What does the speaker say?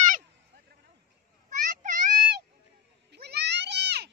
बुला रहे।